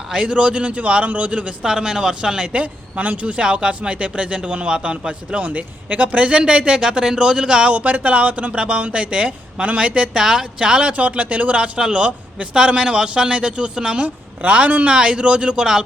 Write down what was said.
5 రోజుల నుంచి వారం రోజులు విస్తారమైన వర్షాలను అయితే మనం చూసే అవకాశం అయితే ప్రజెంట్ ఉన్న వాతావరణ పరిస్థితిలో ఉంది. ఇక ప్రజెంట్ అయితే గత 2 రోజులుగా ఉపరితల ఆవర్తనం ప్రభావంతో అయితే మనమైతే చాలా చోట్ల తెలుగు రాష్ట్రాల్లో విస్తారమైన వర్షాలను అయితే చూస్తున్నాము. రానున్న 5 రోజులు కూడా.